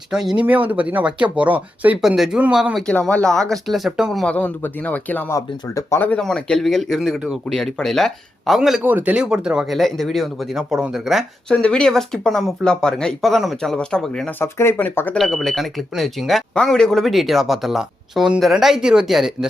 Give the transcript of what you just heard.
இனிமே வந்து பார்த்தீங்கன்னா வைக்க போகிறோம். ஸோ இப்போ இந்த ஜூன் மாதம் வைக்கலாமா, இல்லை ஆகஸ்ட்டில் செப்டம்பர் மாதம் வந்து பார்த்தீங்கன்னா வைக்கலாமா அப்படின்னு சொல்லிட்டு பலவிதமான கேள்விகள் இருந்துகிட்டு இருக்கக்கூடிய அடிப்படையில் அவங்களுக்கு ஒரு தெளிவுபடுத்துகிற வகையில் இந்த வீடியோ வந்து பார்த்தீங்கன்னா போட வந்திருக்கிறேன். ஸோ இந்த வீடியோவை ஸ்கிப் பண்ணாமல் ஃபுல்லாக பாருங்க. இப்போ தான் நம்ம சேனல் ஃபஸ்ட்டாக பார்க்குறீங்கன்னா சப்ஸ்கிரைப் பண்ணி பக்கத்தில் இருக்க பெல் ஐக்கானை கிளிக் பண்ணி வச்சுங்க. வாங்க, வீடியோக்குள்ள போய் டீட்டெயிலாக பார்த்துடலாம். ஸோ இந்த 2026 இந்த